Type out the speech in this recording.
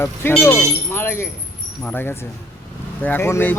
ছিল, মারা গেছে। মারা গেছে। তো এখন এই